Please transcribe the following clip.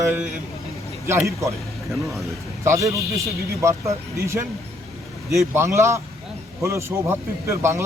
জাহির করে। তাদের উদ্দেশ্যে দিদি বার্তা দিয়েছেন যে বাংলা হলো সৌভ্রাতৃত্বের বাংলা।